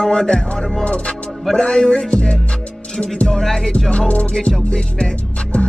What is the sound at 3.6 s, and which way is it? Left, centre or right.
Music, left.